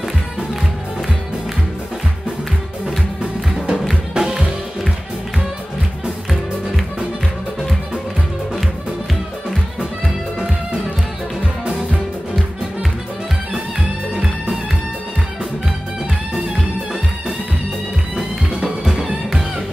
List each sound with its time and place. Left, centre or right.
4.1 s music: centre
13.5 s music: centre
18.1 s music: centre